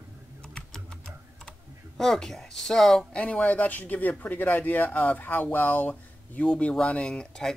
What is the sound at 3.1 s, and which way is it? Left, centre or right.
Speech, centre.